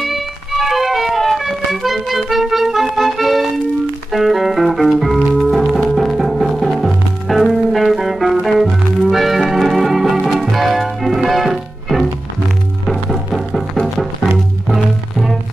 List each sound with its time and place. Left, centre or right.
0.0 s music: centre
14.7 s music: centre